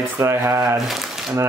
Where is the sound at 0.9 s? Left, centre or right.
Centre.